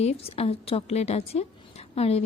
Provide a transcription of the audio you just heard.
Chips আর chocolate আছে। আর।